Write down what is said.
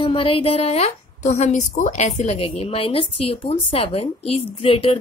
हमारा इधर आया तो हम इसको ऐसे लगाएंगे -3/7 is greater.